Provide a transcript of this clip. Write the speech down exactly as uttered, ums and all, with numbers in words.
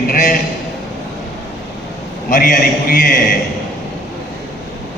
மரியாதைக்குரிய.